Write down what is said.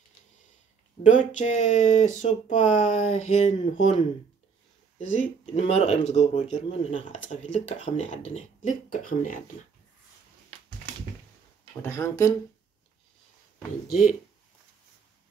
Deutsche Suppe Huhn። እዚ ንመረቕ እዮም ዝገብርዎ ጀርመን፣ ንሕና ከዓ ፀብሒ ልክዕ ከም ናይ ዓድና እዩ፣ ልክዕ ከም ናይ ዓድና። ወደሓንክን ሕጂ።